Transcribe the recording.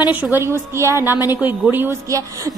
मैंने sugar use किया है, ना मैंने कोई गुड़ यूज़ किया।